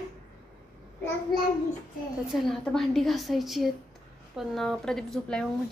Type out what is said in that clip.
Black black दिसतंय. तर चला, आता भांडी घासायची आहेत, पण प्रदीप झोपलाय मग.